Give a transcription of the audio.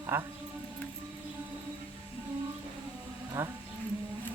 Ha? Ha?